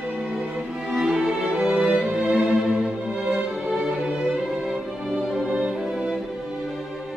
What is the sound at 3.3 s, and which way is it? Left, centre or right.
Music, centre.